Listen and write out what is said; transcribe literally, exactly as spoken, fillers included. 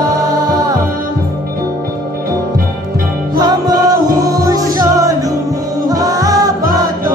Hamahu.